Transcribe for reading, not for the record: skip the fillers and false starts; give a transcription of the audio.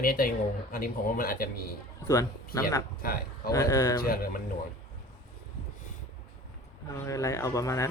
นี้จะงง อันนี้ผมว่ามันอาจจะมี ส่วนน้ำหนัก ใช่เพราะว่าเชือกมันหน่วง เอาอะไรเอาประมาณนั้น